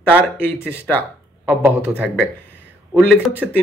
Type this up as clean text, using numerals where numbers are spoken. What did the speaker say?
তার এই চেষ্টা অব্যাহত থাকবে। উল্লেখ হচ্ছে।